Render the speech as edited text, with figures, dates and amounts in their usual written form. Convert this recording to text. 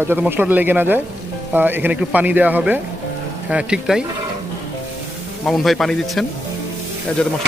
যাতে মশলাটা লেগে না যায়। এখানে একটু পানি দেওয়া হবে। হ্যাঁ, ঠিক তাই, মামুন ভাই পানি দিচ্ছেন যাতে মশলা।